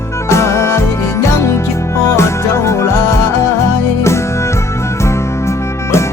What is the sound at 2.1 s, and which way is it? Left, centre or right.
Music, left.